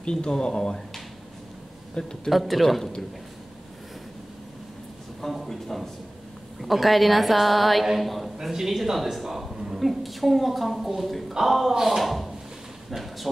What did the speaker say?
ピントは合わへん。え、撮ってる。合ってるわ。撮ってる。そう、韓国行ってたんですよ。おかえりなさい。何しに行ってたんですか？でも基本は観光というか、あなんか。